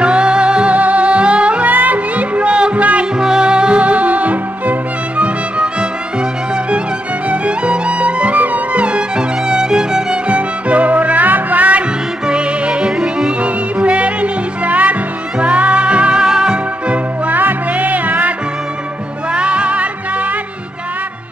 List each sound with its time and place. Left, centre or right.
0.0 s music: centre
1.7 s music: right
3.2 s music: centre
7.2 s music: right
12.3 s music: right
16.9 s music: right
19.3 s music: right